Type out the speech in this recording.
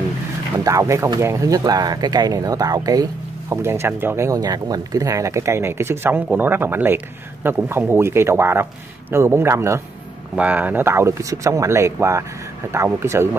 Mình tạo cái không gian, thứ nhất là cái cây này nó tạo cái không gian xanh cho cái ngôi nhà của mình. Cái thứ hai là cái cây này cái sức sống của nó rất là mãnh liệt, nó cũng không thua gì cây trầu bà đâu, nó ưa bóng râm nữa, và nó tạo được cái sức sống mãnh liệt và tạo một cái sự.